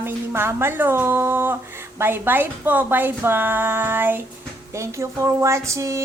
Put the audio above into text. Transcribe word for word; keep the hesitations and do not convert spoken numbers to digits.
Ni Mama Lo. Bye-bye po, bye-bye. Thank you for watching.